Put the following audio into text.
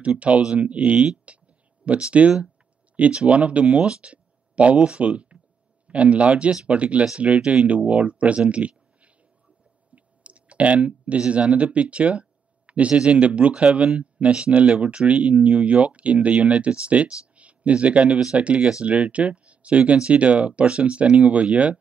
2008, but still it's one of the most powerful and largest particle accelerator in the world presently. And this is another picture. This is in the Brookhaven National Laboratory in New York in the United States. This is a kind of a cyclic accelerator. So you can see the person standing over here.